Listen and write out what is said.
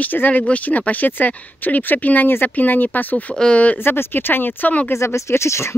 Zaległości na pasiece, czyli przepinanie, zapinanie pasów, zabezpieczanie, co mogę zabezpieczyć w tym